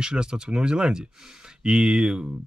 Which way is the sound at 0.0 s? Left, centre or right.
Right.